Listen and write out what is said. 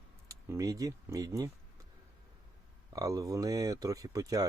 Мідні, але вони трохи потяжчі.